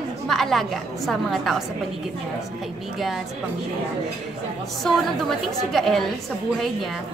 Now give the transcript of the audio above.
Maalaga sa mga tao sa paligid niya, sa kaibigan, sa pamilya. So, nung dumating si Gael sa buhay niya,